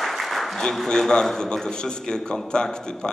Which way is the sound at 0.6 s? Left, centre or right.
Centre.